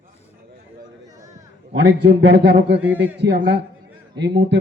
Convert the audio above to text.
অনেকজন বড় তারকাকে দেখছি আমরা এই মুহূর্তে।